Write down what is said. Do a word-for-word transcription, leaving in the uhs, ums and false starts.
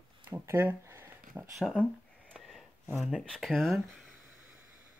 Okay, that's Saturn. Our next card.